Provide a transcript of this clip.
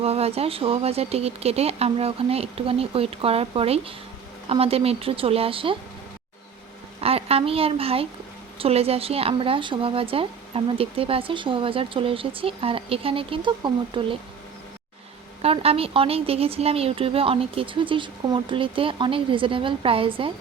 Shobhabazar ticket কেটে আমরা ওখানে একটুখানি ওয়েট করার পরেই আমাদের মেট্রো চলে আসে। আর আমি আর ভাই চলে যাসি আমরা শোভাবাজার। আমরা দেখতে পাচ্ছি শোভাবাজার চলে এসেছি। আর এখানে কিন্তু কুমোরটুলি, কারণ আমি অনেক দেখেছিলাম ইউটিউবে অনেক কিছু যে কুমোরটুলিতে অনেক রিজনেবল প্রাইসে।